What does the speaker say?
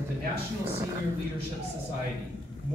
The National Senior Leadership Society.